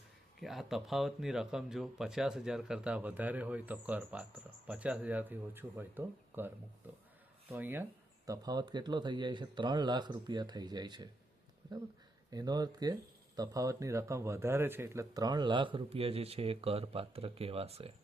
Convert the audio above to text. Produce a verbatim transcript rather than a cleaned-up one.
કે આ તફાવતની રકમ જો પચાસ હજાર કરતાં વધારે હોય તો કરપાત્ર, પચાસ હજારથી ઓછું હોય તો કરમુક્ત. તો અહીંયા તફાવત કેટલો થઈ જાય છે? ત્રણ લાખ રૂપિયા થઈ જાય છે, બરાબર? એનો અર્થ કે તફાવતની રકમ વધારે છે એટલે ત્રણ લાખ રૂપિયા જે છે એ કરપાત્ર કહેવાશે.